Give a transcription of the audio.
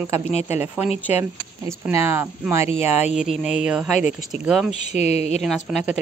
Cabinei telefonice, îi spunea Maria Irinei, haide câștigăm, și Irina spunea că